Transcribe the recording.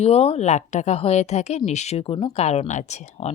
লাখ টাকা হয়ে থাকে, নিশ্চয়ই কোনো কারণ আছে।